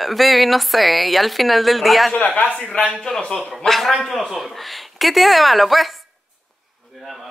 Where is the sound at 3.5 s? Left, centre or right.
Centre.